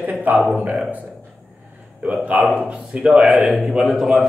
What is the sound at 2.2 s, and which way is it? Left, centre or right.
Speech, right.